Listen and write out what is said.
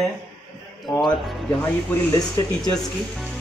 और यहाँ ये पूरी लिस्ट है टीचर्स की।